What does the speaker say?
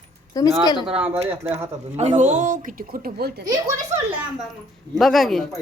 तुम्हीच केलं. तर आंबा घेतलाय हातातून. अयो, किती खोटं बोलतात. कोणी सोडलं आंबा मग? बघा की.